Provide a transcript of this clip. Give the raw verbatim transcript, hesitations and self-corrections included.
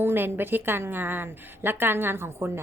มุ่งเน้นไปที่การงาน และการงานของคุณเนี่ย